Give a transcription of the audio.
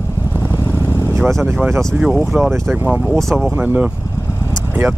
Ich weiß ja nicht, wann ich das Video hochlade. Ich denke mal am Osterwochenende. Ihr habt